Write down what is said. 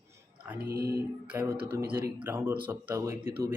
आणि काय होतं, तुम्ही जरी ग्राउंडवर स्वतः वैयक्तिक उभे.